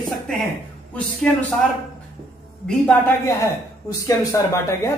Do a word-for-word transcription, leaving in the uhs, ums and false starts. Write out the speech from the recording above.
सकते हैं, उसके अनुसार भी बांटा गया है, उसके अनुसार बांटा गया।